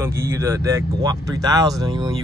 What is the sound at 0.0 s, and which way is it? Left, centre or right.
Speech, centre.